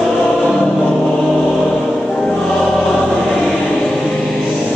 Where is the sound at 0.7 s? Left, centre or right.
Centre.